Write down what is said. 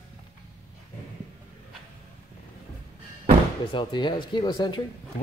This LT has keyless entry.